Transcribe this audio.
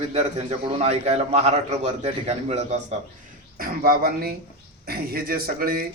विद्यार्थ्यांच्याकडून ऐकायला महाराष्ट्रभर त्या ठिकाणी मिळत असतात. बाबांनी हे जे सगळे.